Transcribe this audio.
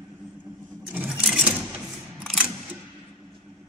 (no speech)